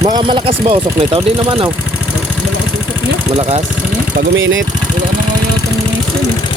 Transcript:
Malakas ba usok nito? Di naman oh. Malakas usok niya. Malakas? Pag uminit. Wala na nga yata ng langis yan eh.